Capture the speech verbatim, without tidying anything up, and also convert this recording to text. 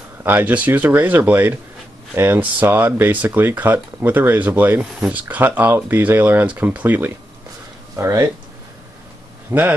I just used a razor blade and sawed, basically cut with a razor blade, and just cut out these ailerons completely. Alright. Then